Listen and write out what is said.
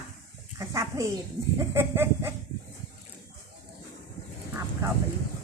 เขาซาเพน หับเข้าไป